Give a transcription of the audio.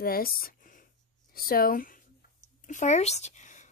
This. So, first,